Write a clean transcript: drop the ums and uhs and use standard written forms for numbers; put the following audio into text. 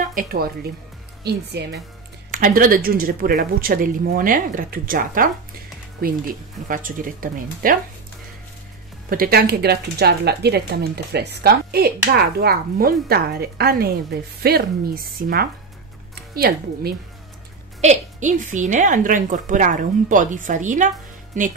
E tuorli insieme. Andrò ad aggiungere pure la buccia del limone grattugiata, quindi lo faccio direttamente. Potete anche grattugiarla direttamente fresca. E vado a montare a neve fermissima gli albumi. E infine andrò a incorporare un po' di farina nei